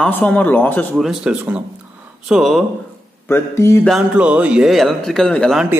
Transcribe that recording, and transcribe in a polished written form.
Transformer losses గురించి తెలుసుకుందాం. So ప్రతి దాంట్లో ఎలాంటి